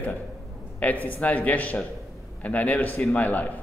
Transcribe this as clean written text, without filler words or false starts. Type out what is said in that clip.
It's nice gesture, and I never seen in my life.